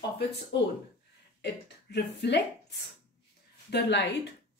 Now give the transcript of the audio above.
of its own. It reflects the light.